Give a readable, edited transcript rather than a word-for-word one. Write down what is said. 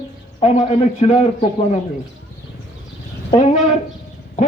Ama emekçiler toplanamıyor. Onlar